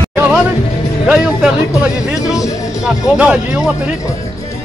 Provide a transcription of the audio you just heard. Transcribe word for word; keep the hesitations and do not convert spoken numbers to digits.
É o nome? Ganhe um película de vidro na compra Não. de uma película.